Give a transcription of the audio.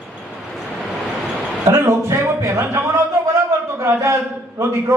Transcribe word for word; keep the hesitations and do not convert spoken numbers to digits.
અને લોકશાહીમાં પહેલા જમાનો હતો બરાબર, તો રાજાનો દીકરો.